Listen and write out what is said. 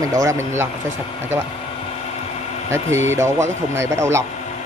Mình đổ ra mình lọc cho sạch này các bạn. Đấy, thì đổ qua cái thùng này bắt đầu lọc.